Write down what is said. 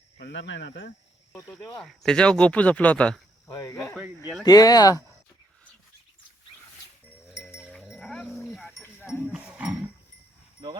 पडणार नाही ना आता? त्याच्यावर गोपू झपला होता. ते. दोघां.